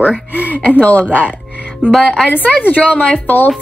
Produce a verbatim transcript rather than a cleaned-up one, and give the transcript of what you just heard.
And all of that. But I decided to draw my fall.